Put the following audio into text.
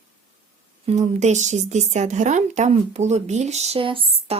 Ну, десь 60 грам, там було більше 100.